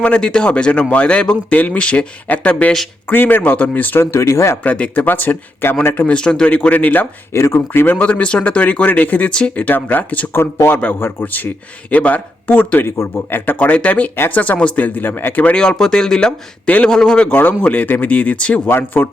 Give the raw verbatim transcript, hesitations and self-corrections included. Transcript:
পরিমাণে দিতে হবে যেন ময়দা এবং তেল মিশে একটা বেশ ক্রিমের মতন মিশ্রণ তৈরি হয়। আপনারা দেখতে পাচ্ছেন কেমন একটা মিশ্রণ তৈরি করে নিলাম। এরকম ক্রিমের মতন মিশ্রণটা তৈরি করে রেখে দিচ্ছি, এটা আমরা কিছুক্ষণ পর ব্যবহার করছি। এবার পুর তৈরি করব। একটা কড়াইতে আমি এক চা চামচ তেল দিলাম, একেবারেই অল্প তেল দিলাম। তেল ভালোভাবে গরম হলে এতে আমি দিয়ে দিচ্ছি ওয়ান ফোর্থ।